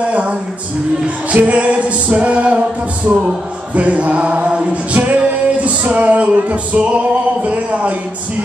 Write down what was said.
Haïti. Jésus seul cap sauvé Haïti. Jésus seul cap sauvé Haïti.